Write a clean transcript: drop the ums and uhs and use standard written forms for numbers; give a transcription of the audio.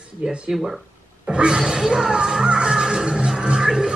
Yes, you were.